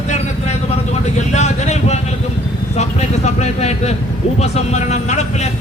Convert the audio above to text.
എത്ര എന്ന് പറഞ്ഞുകൊണ്ട് എല്ലാ ജനവിഭാഗങ്ങൾക്കും സെപ്പറേറ്റ് സെപ്പറേറ്റ് ആയിട്ട് ഉപസംവരണം നടപ്പിലാക്കി.